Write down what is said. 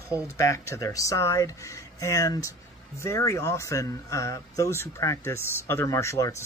Pulled back to their side, and very often those who practice other martial arts,